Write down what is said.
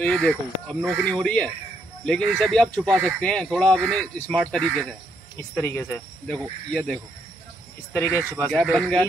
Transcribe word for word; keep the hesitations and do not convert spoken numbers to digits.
तो ये देखो अब नोक नहीं हो रही है, लेकिन इसे भी आप छुपा सकते हैं थोड़ा अपने स्मार्ट तरीके से। इस तरीके से देखो, ये देखो इस तरीके से छुपा सकते हो। गैप बन गया।